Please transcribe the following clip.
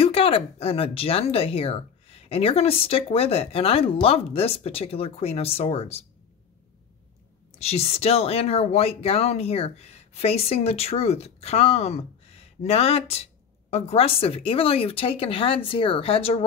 You've got an agenda here, and you're going to stick with it. And I love this particular Queen of Swords. She's still in her white gown here, facing the truth, calm, not aggressive. Even though you've taken heads here, heads are